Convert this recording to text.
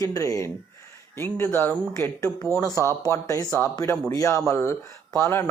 இங்கு தரும் கெட்டுப்போன சாப்பாட்டை சாப்பிட முடியாமல் பல.